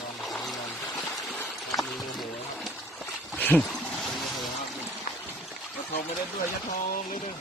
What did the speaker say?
ยาทองไม่ได้ด้วยยาทองไม่ได้